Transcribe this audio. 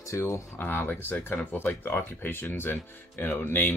Too, like I said, kind of with like the occupations and, you know, name.